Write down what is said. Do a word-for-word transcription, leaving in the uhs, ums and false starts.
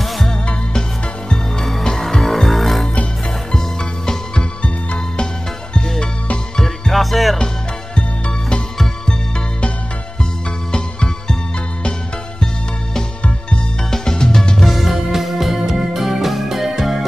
Oke, Jerry Crusher.